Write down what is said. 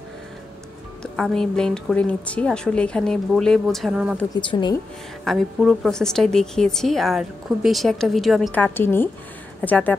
তো আমি ব্লেন্ড করে নিচ্ছি। আসলে এখানে বলে বোঝানোর মতো কিছু নেই, আমি পুরো প্রসেসটাই দেখিয়েছি। আর খুব বেশি একটা ভিডিও আমি কাটিনি, যাতে।